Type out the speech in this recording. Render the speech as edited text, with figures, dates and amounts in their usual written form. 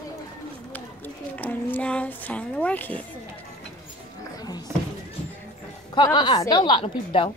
And now it's time to work it. Come, don't lock the people down.